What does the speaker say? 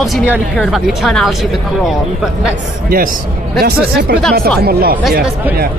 Obviously in the early period about the eternality of the Quran, but let's... Yes, that's a separate matter from Allah.